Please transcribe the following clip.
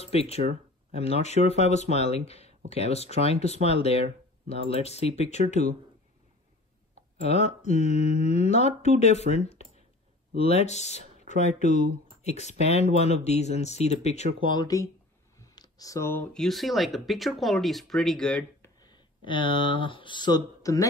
Picture. I'm not sure if I was smiling. Okay, I was trying to smile there. Now let's see picture two. Not too different. Let's try to expand one of these and see the picture quality. So you see, like, the picture quality is pretty good. So the next